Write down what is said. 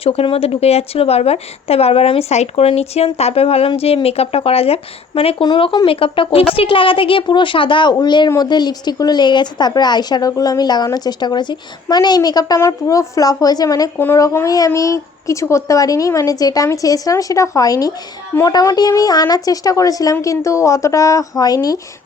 চোখের মধ্যে ঢুকে যাচ্ছিলো বারবার, তাই বারবার আমি সাইড করে নিচ্ছিলাম। তারপরে ভাবলাম যে মেকআপটা করা যাক, মানে কোনো রকম মেকআপটা। লিপস্টিক লাগাতে গিয়ে পুরো সাদা উলের মধ্যে লিপস্টিকগুলো লেগে গেছে। তারপরে আইশ্যাডোগুলো আমি লাগানোর চেষ্টা করেছি। মানে এই মেকআপটা আমার পুরো ফ্লপ হয়েছে, মানে কোনো রকমই আমি কিছু করতে পারিনি, মানে যেটা আমি চেয়েছিলাম সেটা হয়নি। মোটামুটি আমি আনার চেষ্টা করেছিলাম কিন্তু অতটা হয়নি।